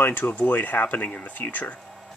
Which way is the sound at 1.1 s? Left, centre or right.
Left.